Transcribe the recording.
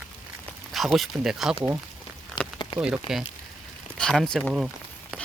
가고 싶은데 가고 또 이렇게 바람 쐬고.